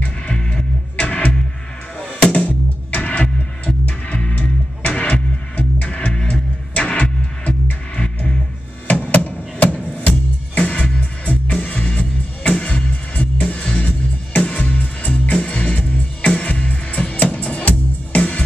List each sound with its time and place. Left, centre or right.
0.3 s music: left
0.9 s music: left
2.4 s music: left
8.8 s a sound: left
9.9 s music: left
15.3 s music: left